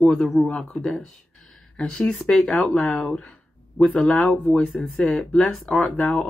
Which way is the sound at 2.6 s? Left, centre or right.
Centre.